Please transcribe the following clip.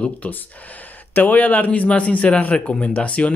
Productos. Te voy a dar mis más sinceras recomendaciones.